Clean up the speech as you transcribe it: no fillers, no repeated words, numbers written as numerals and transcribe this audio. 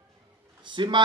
Si.